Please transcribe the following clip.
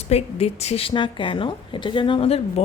Respect দিচ্ছিস না কেন, এটা যেন আমাদের।